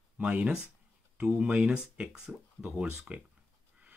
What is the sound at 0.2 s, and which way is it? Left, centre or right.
Speech, centre.